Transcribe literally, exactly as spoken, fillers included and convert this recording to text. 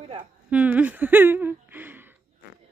হুম।